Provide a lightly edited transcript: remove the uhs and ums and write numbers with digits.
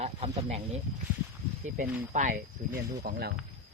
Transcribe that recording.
ทำตำแหน่งนี้ ที่เป็นป้ายศูนย์เรียนรู้ของเรา